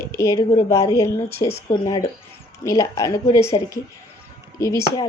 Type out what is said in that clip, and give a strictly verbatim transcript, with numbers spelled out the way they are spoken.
ఏడుగురు భార్యలను చేసుకున్నాడు. ఇలా అనుకునేసరికి ఈ విషయాలు.